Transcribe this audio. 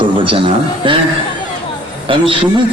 করবো জানাব। হ্যাঁ। আমি শুনেছি।